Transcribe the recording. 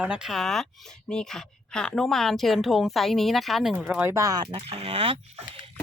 นะคะ นี่ค่ะหนุมานเชิญธงไซส์นี้นะคะ100 บาทนะคะ